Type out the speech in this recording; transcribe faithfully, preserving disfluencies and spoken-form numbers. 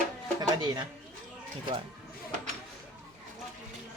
แต่ก็ดีนะดีกว่า